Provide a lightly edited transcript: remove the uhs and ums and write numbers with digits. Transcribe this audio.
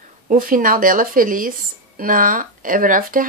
O final dela feliz na Ever After.